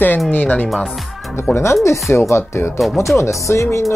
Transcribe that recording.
点になります。で、これなんで必要かっていうと、もちろんね、睡眠の